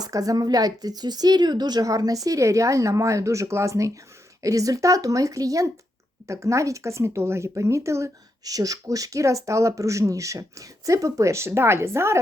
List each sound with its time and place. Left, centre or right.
0.0 s a woman's voice: right
8.4 s speech: right